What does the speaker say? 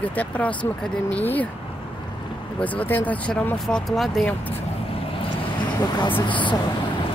Até a próxima academia. Depois eu vou tentar tirar uma foto lá dentro, por causa de som.